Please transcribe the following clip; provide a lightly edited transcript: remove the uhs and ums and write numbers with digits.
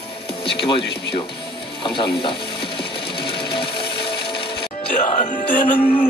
지켜봐 주십시오. 감사합니다. 안 되는.